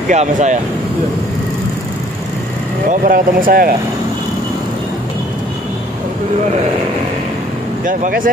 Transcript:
Gak sama saya? Iya. Kau pernah ketemu saya nggak? Waktu di mana? Ya, makanya saya.